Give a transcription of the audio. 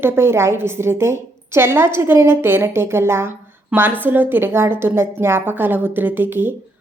పై రాయి విసిరితే చెల్లా చెదరైన తేనెటీగల్లా మనసులో తిరగాడుతున్న జ్ఞాపకాల ఉధృతికి.